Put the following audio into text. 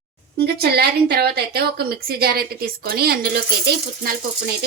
ఇంకా చల్లారిన తర్వాత అయితే ఒక మిక్సీ జార్ అయితే తీసుకొని అందులోకి అయితే ఈ పుట్నాల పప్పుని అయితే